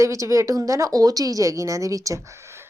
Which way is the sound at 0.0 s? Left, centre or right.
Right.